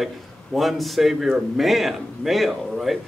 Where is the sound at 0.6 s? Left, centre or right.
Centre.